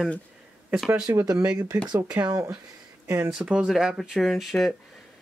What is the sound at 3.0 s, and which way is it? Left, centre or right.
Speech, right.